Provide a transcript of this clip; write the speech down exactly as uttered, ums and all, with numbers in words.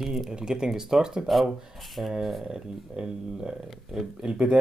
ال getting started أو آه، ال- ال- البداية.